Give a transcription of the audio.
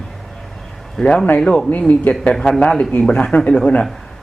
แล้วในโลกนี้มี7-8 พันล้านหรือกี่ล้านไม่รู้นะ